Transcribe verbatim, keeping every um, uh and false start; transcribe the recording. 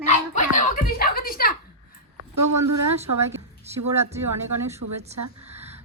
তো বন্ধুরা, সবাইকে শিবরাত্রির অনেক অনেক শুভেচ্ছা।